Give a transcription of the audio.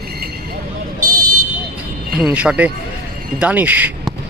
শটে দানিশ।